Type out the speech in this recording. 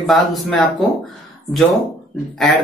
बाद उसमें आपको जो ऐड।